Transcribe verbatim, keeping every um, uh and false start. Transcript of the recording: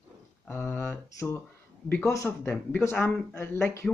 Uh, so because of them, because I'm uh, like.